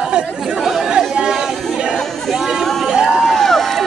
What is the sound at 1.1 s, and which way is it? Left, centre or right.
Chatter, right.